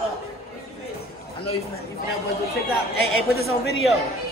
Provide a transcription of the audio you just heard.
I know you finna help us do TikTok. Hey, put this on video.